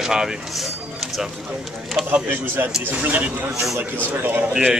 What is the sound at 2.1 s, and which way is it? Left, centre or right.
Speech, right.